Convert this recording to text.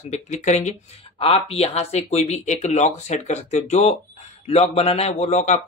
पे क्लिक करेंगे। आप यहाँ से कोई भी एक लॉक सेट कर सकते हो, जो लॉक बनाना है वो लॉक आपको।